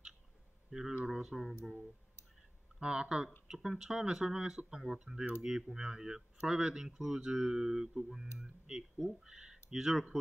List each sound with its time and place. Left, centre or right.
0.7 s speech: centre
2.8 s speech: centre